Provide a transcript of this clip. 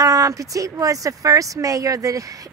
Petit was the first mayor of the